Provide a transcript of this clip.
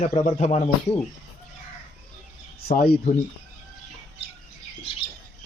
ప్రవర్ధమానమవుతూ సాయి ధ్వని.